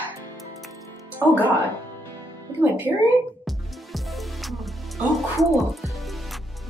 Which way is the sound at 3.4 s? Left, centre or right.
Centre.